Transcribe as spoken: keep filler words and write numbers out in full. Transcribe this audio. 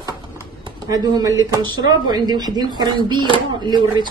هادو هما اللي كنشرب، وعندي وحدين اخرين bio اللي وريتكم.